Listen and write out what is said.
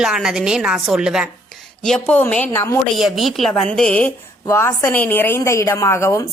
ஆனதுன்னே நான் சொல்லுவேன். எப்பவுமே நம்முடைய வீட்டில் வந்து வாசனை நிறைந்த இடமாகவும்